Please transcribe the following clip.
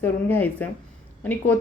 करून घ्यायचं आणि.